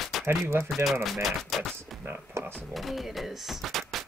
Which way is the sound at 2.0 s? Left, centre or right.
Right.